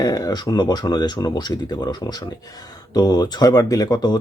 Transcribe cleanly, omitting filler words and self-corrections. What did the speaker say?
শূন্য বসানো যায়, শূন্য বসিয়ে দিতে পারো, সমস্যা নেই। তো 6 বার দিলে কত?